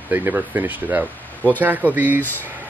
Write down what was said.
They never finished it out. We'll tackle these.